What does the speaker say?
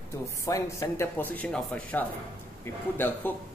To find center position of a shaft, we put the hook.